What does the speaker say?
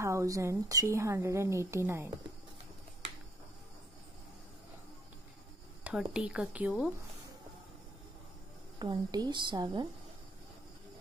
389। 30 का क्यूब 27।